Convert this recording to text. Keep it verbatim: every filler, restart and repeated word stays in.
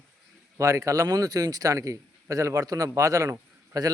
వారి కళ్ళ ముందు చూపించడానికి, ప్రజలు పడుతున్న బాధలను ప్రజల.